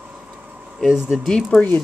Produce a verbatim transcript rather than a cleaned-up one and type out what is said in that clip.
is the deeper you